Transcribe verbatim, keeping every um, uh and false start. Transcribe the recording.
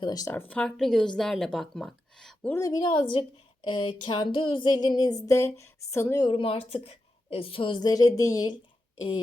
Arkadaşlar, farklı gözlerle bakmak. Burada birazcık e, kendi özelinizde sanıyorum artık e, sözlere değil, e,